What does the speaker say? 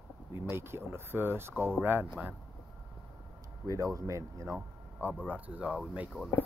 We make it on the first go round, man. We're those men, you know. Arborators are. We make it on the